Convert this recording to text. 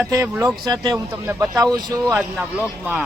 સાથે બ્લોગ સાથે હું તમને બતાવું છું આજના બ્લોગમાં.